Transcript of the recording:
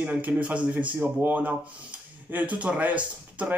Anche lui fase difensiva buona. E tutto il resto.